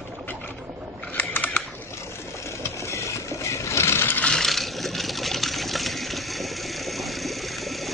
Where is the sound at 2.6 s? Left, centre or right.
Left.